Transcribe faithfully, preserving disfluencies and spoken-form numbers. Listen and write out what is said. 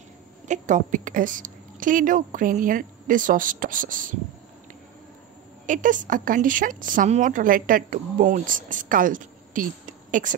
The topic is cleidocranial dysostosis. It is a condition somewhat related to bones, skull, teeth, et cetera.